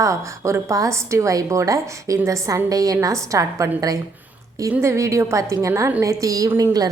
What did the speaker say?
ஒரு பாசிட்டிவ் வைபோட இந்த சண்டேயை நான் ஸ்டார்ட் பண்ணுறேன். இந்த வீடியோ பார்த்திங்கன்னா நேற்று ஈவினிங்கில்.